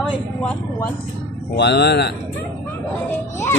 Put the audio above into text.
Juan, Juan. Juan man na.